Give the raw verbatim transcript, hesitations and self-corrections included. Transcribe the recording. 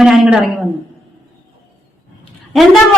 ഞാനിങ്ങോട്ട് ഇറങ്ങി വന്നു. എന്താ?